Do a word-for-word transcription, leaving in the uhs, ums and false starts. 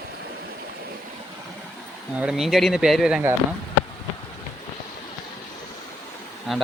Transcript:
അവിടെ മീൻചാടി എന്ന് പേര് വരാൻ കാരണം. ആണ്ട്.